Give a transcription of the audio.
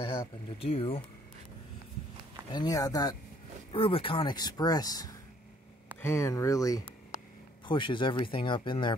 I happen to do. And yeah, that Rubicon Express pan really pushes everything up in there.